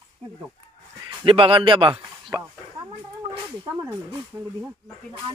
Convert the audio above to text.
Dito. Di ba nga di ba? Tama na ang mga lubi. Tama na lubi. Ang lubi ha. Napinaan.